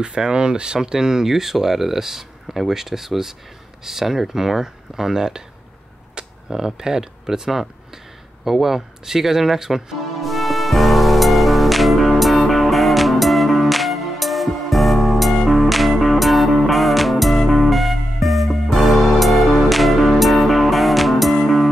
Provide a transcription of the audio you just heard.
Found something useful out of this. I wish this was centered more on that pad, but it's not. Oh well. See you guys in the next one.